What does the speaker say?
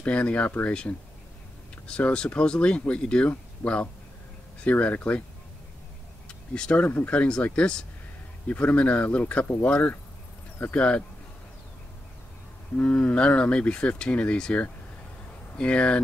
Expand the operation. So supposedly what you do, well, theoretically, you start them from cuttings like this. You put them in a little cup of water. I've got, I don't know, maybe 15 of these here. And